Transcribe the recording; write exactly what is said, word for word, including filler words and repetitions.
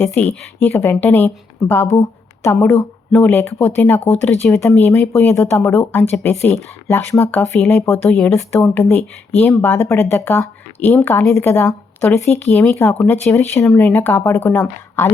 చేసి ఇక వెంటనే బాబు, తమ్ముడు, నువ్వు లేకపోతే నా కూతురు జీవితం ఏమైపోయేదో తమ్ముడు అని చెప్పేసి లక్ష్మక్క ఫీల్ అయిపోతూ ఏడుస్తూ ఉంటుంది. ఏం బాధపడద్దక్క, ఏం కాలేదు కదా, తులసికి ఏమీ కాకుండా చివరి క్షణంలో అయినా కాపాడుకున్నాం.